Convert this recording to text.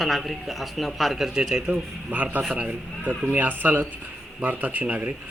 नागरिक असणं फार गरजेचं आहे. तर भारताचा नागरिक तर तुम्ही असालच भारताचे नागरिक.